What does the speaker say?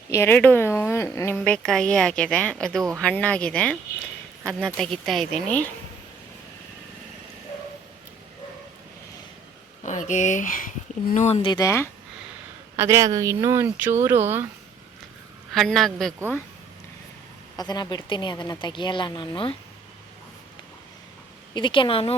ಎರಡು ನಿಂಬೆಕಾಯಿ ಆಗಿದೆ, ಅದು ಹಣ್ಣಾಗಿದೆ, ಅದನ್ನ ತೆಗಿತಾ ಇದ್ದೀನಿ. ಹಾಗೆ ಇನ್ನೂ ಒಂದಿದೆ, ಆದರೆ ಅದು ಇನ್ನೂ ಒಂಚೂರು ಹಣ್ಣಾಗಬೇಕು, ಅದನ್ನು ಬಿಡ್ತೀನಿ, ಅದನ್ನು ತೆಗಿಯಲ್ಲ ನಾನು. ಇದಕ್ಕೆ ನಾನು.